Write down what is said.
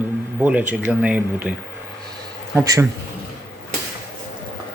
Боляче для неї бути. В общем,